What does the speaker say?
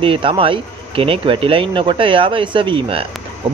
දේ තමයි කෙනෙක් වැටිලා ඉන්නකොට එයාව එසවීම.